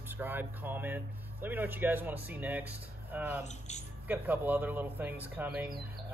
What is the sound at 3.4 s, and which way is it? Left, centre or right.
Speech, left.